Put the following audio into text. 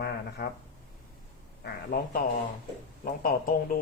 มานะครับ ลองต่อตรงดู